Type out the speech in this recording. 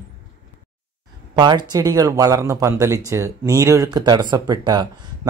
പാഴ്ചെടികൾ വളർന്നു പന്തലിച്ച് നീരൊഴുക്ക് തടസ്സപ്പെട്ട.